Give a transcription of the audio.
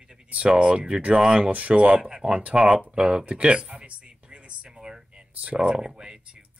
So your drawing will show up on top of the GIF. So.